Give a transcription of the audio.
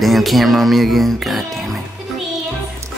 Damn camera on me again. God damn it.